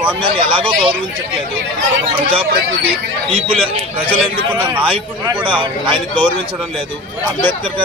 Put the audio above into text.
స్వామ్యాన్ని ఎలాగో గౌరవించట్లేదు. ఒక ప్రజాప్రతినిధి, ప్రజలు ఎన్నుకున్న నాయకుడిని కూడా ఆయన గౌరవించడం లేదు. అంబేద్కర్ గారు.